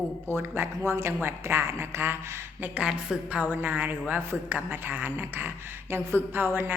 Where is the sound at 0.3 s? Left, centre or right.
Right.